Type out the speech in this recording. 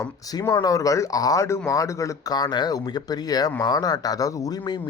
சீமான் அவர்கள் ஆடு மாடுகளுக்கான மிகப்பெரிய மாநாட்டை, அதாவது உரிமை.